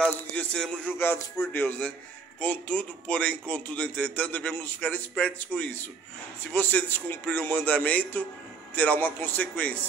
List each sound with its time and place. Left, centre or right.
0.0 s speech: centre
0.9 s speech: left